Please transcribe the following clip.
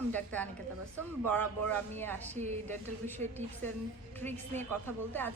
আমি ডাক্তার আনিকা তাবাসসুম। বরাবর আমি আসি ডেন্টাল বিষয়ে tips and tricks নিয়ে কথা বলতে।